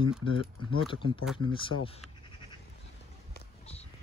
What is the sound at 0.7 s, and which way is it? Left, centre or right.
Speech, centre.